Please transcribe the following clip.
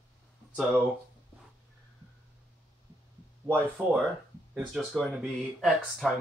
So y4 is just going to be x times